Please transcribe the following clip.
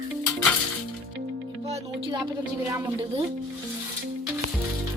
ഇപ്പോൾ 145 ഗ്രാം ഉണ്ട് ഇത്.